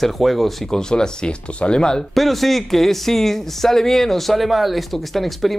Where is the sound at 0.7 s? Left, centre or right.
Centre.